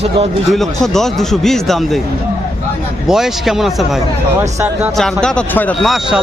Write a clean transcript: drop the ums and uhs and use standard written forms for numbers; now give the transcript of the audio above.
2 লক্ষ 10, 220 দাম দেয়। বয়স কেমন আছে ভাই? 4 দাঁত আর 6 দাঁত। মাশাআল্লাহ।